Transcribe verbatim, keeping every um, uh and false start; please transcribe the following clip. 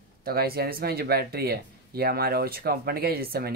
तो गाइस इसमें जो बैटरी है ये हमारे ओच कंपनी का है, जिससे मैंने।